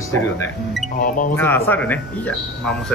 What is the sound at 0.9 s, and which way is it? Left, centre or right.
Speech, left.